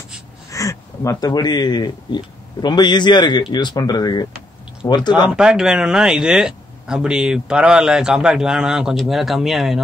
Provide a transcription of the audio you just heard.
மற்றபடி ரொம்ப ஈஸியா இருக்கு யூஸ் பண்றதுக்கு. ஒர்த்து தான். காம்பேக்ட் வேணும்னா இது, அப்படி பரவாயில்ல காம்பேக்ட் வேணாம், கொஞ்சம் மேலே கம்மியாக வேணும்.